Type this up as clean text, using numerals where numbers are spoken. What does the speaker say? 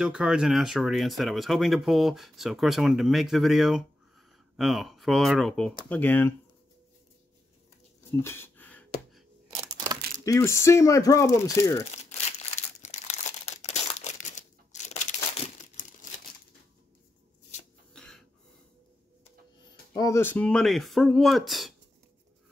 Cards and Astral Radiance that I was hoping to pull, so of course I wanted to make the video. Oh, Full Art Opal, again. Do you see my problems here? All this money for what?